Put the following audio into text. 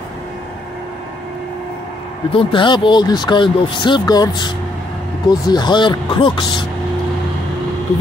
We don't have all these kind of safeguards because they hire crooks to